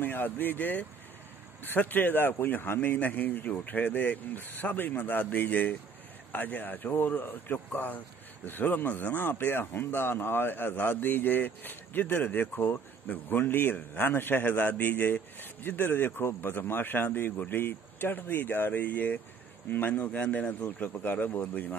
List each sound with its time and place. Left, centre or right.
0.0 s a man's voice: left